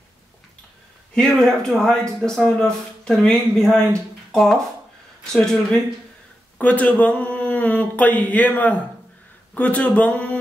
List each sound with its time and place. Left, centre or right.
1.1 s speech: centre
6.6 s speech: centre